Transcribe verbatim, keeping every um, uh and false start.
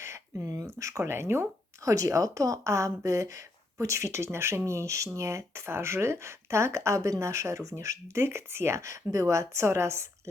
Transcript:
mm, szkoleniu. Chodzi o to, aby poćwiczyć nasze mięśnie twarzy, tak aby nasza również dykcja była coraz